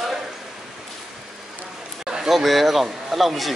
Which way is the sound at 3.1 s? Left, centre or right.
Centre.